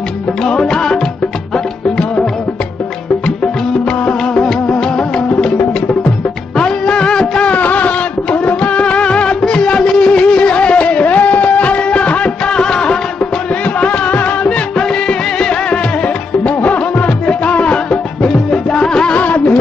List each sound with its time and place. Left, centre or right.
0.4 s music: centre
4.0 s music: left
6.6 s music of bollywood: centre
7.5 s music: left
14.8 s music: centre
16.4 s music: left
19.1 s music: left